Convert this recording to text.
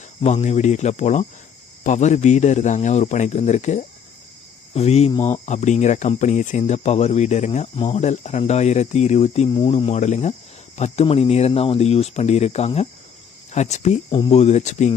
வாங்க வீடியோக்குள்ளே போகலாம். பவர் வீடர் தாங்க ஒரு பணிக்கு வந்திருக்கு. விமா அப்படிங்கிற கம்பெனியை சேர்ந்த பவர் வீடருங்க. மாடல் 2023 மாடலுங்க. 10 மணி நேரம் தான் வந்து யூஸ் பண்ணியிருக்காங்க. HP 9 ஹெச்பிங்க.